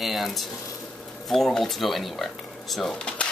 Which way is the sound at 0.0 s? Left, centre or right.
Centre.